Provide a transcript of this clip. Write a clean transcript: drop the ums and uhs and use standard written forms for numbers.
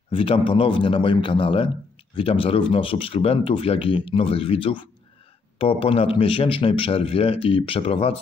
Witam ponownie na moim kanale. Witam zarówno subskrybentów, jak i nowych widzów. Po ponadmiesięcznej przerwie i przeprowadzce.